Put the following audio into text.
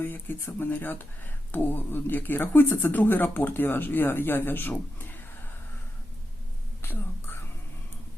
Який це в мене ряд, який рахується. Це другий рапорт я в'яжу. Так.